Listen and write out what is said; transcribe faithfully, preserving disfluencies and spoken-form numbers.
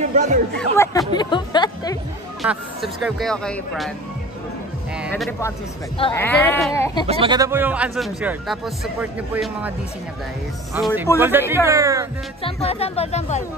Brothers. Mario Brothers. Ah, subscribe kayo kay Fran. And pwede rin po unsubscribe. Oo. Eh! Mas maganda po yung unsubscribe. Tapos support niyo po yung mga D C niya, guys. Pull the trigger! Sample, sample, sample.